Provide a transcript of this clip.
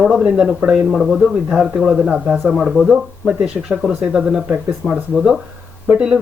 ನೋಡೋದ್ರಿಂದನೂ ಕೂಡ ಏನು ಮಾಡ್ಬೋದು, ವಿದ್ಯಾರ್ಥಿಗಳು ಅದನ್ನು ಅಭ್ಯಾಸ ಮಾಡ್ಬೋದು ಮತ್ತು ಶಿಕ್ಷಕರು ಸಹಿತ ಅದನ್ನು ಪ್ರಾಕ್ಟೀಸ್ ಮಾಡಿಸ್ಬೋದು. ಬಟ್ ಇಲ್ಲಿ.